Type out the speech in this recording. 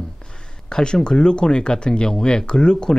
칼슘 gluconate 같은 경우에.